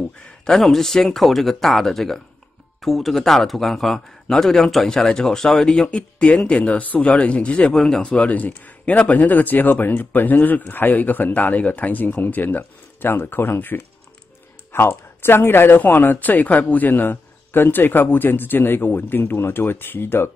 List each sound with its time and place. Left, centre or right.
0.5 s a man's voice: centre; by 20.2 s left